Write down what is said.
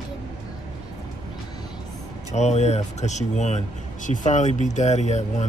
Oh yeah, because she won. She finally beat Daddy at one.